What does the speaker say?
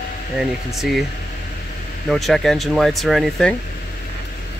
And you can see no check engine lights or anything.